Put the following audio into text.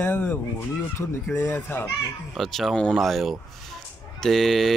ہن ای اوتھوں نکلے آ حساب دے۔ اچھا، ہن آئے او۔ تے۔